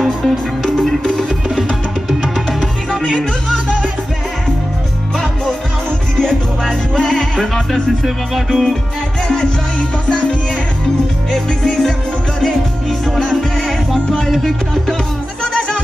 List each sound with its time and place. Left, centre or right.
0.7 s music: centre
1.5 s music: centre
6.1 s music: centre
9.3 s music: centre
11.3 s music: centre
13.0 s music: centre
13.9 s music: centre
14.4 s music: centre